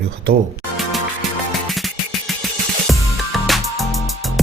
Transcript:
હતો.